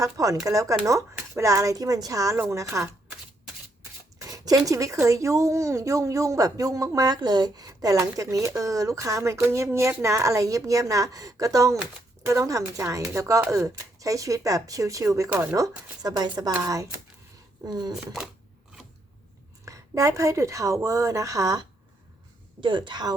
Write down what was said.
พักผ่อนกันแล้วกันเนาะเวลาอะไรที่มันช้าลงนะคะ เช่นชีวิตเคยยุ่งยุ่งยุ่งแบบยุ่งมากๆเลย แต่หลังจากนี้เออลูกค้ามันก็เงียบๆนะ อะไรเงียบๆนะ ก็ต้องทำใจแล้วก็เออใช้ชีวิตแบบชิลๆไปก่อนเนาะสบายๆได้ไพ่ The Tower นะคะ The